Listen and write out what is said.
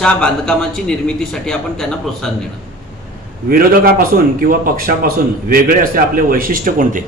बांधकामाची निर्मितीसाठी आपण त्यांना प्रोत्साहन देणार. विरोधकापासून किंवा पक्षापासून वेगळे असे आपले वैशिष्ट्य कोणते?